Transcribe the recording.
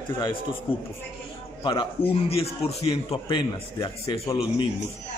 A estos cupos para un 10% apenas de acceso a los mismos.